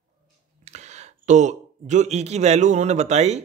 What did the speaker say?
तो जो ई की वैल्यू उन्होंने बताई।